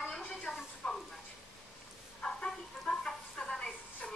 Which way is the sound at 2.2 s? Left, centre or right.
Centre.